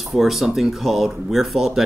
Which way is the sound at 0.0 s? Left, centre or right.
Centre.